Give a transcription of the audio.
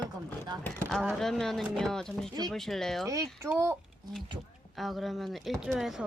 겁니다. 아, 그러면은요, 잠시 줘보실래요? 1조, 2조. 아, 그러면은 1조에서.